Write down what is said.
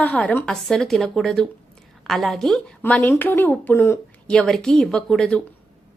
ఆహారం అస్సలు తినకూడదు. అలాగే మన ఇంట్లోని ఉప్పును ఎవరికీ ఇవ్వకూడదు.